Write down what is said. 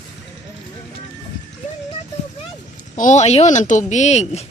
Oh, ayun, ang tubig.